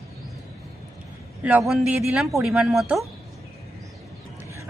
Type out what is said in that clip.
লবণ দিয়ে দিলাম পরিমাণ মতো।